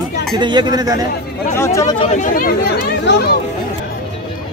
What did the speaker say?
कितने ये कितने देने? चलो चलो।